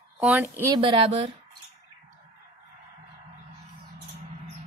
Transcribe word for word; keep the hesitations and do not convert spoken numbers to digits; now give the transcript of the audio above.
કોણ એ બરાબર.